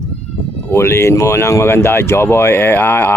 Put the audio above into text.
Huliin mo ng maganda, Joboy AI.